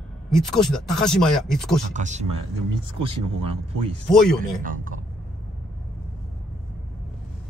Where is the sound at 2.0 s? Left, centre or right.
Right.